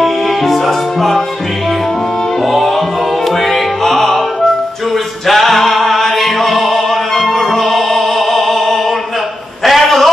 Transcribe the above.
Jesus loves me all the way up to his daddy on the throne. And